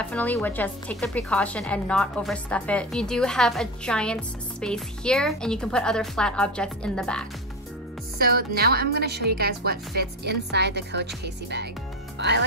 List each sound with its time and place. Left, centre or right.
0.0 s a woman's voice: centre
8.2 s speech: right